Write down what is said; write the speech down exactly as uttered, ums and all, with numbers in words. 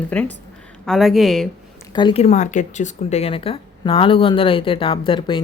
Friends. అలాగే Kalikiri market చూసుకుంటే కనుక నాలుగు వందలు అయితే టాప్ ధర పోయింది.